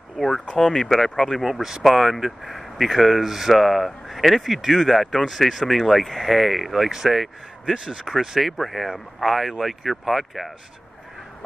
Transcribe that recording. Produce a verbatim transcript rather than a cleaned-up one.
Or call me, but I probably won't respond because, uh, and if you do that, don't say something like, hey, like say, this is Chris Abraham, I like your podcast.